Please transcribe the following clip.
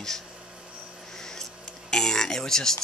And it was just